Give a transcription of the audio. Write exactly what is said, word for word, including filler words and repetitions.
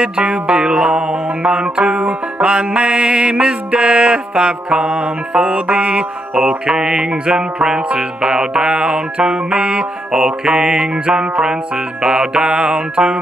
You belong unto? My name is Death, I've come for thee. All kings and princes bow down to me. All kings and princes bow down to